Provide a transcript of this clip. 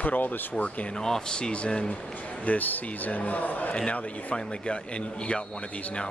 Put all this work in off season, this season, and now that you finally got, and you got one of these now.